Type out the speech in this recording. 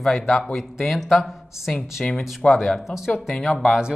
Vai dar 80 centímetros quadrados. Então, se eu tenho a base, eu